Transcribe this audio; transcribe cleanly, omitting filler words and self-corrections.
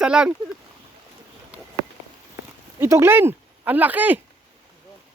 Isa lang. Ito, Glenn! Ang laki!